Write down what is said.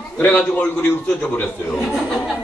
그래가지고 얼굴이 없어져 버렸어요.